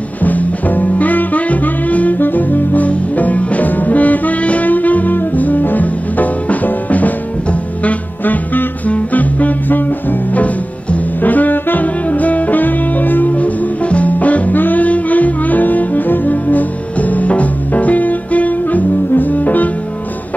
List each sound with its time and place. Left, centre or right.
0.2 s music: left
2.1 s saxophone: left
2.9 s music: left
14.5 s music: left